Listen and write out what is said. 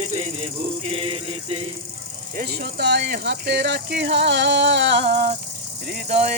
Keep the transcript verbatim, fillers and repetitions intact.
টেনে বুকে নিতে। এসো তাই হাতে রাখি হাত, হৃদয়ে।